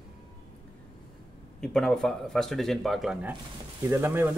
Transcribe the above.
இப்போ நம்ம first design பார்க்கலாங்க. இது எல்லாமே வந்து